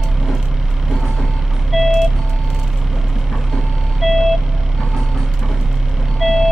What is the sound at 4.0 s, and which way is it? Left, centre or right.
Vehicle, centre.